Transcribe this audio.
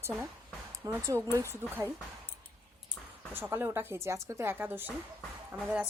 না, মনে হচ্ছে ওগুলোই শুধু খাই। তো সকালে ওটা খেয়েছি। আজকে তো একাদশী আমাদের।